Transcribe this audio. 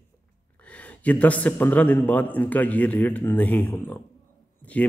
ये 10 से 15 दिन बाद इनका ये रेट नहीं होना। ये।